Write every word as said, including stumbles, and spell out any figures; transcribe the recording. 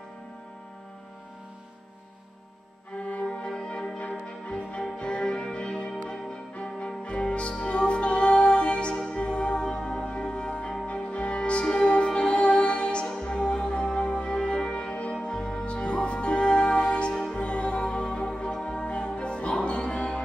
Snow flies around, snow flies around, snow flies around, falling.